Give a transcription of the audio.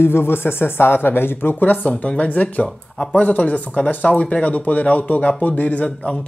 Você acessar através de procuração. Então ele vai dizer aqui, ó, após a atualização cadastral, o empregador poderá outorgar poderes a um